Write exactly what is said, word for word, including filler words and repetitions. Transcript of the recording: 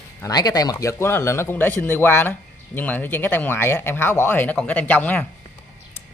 Hồi nãy cái tem mặt giật của nó là nó cũng để xin đi qua đó, nhưng mà trên cái tem ngoài á em tháo bỏ thì nó còn cái tem trong á.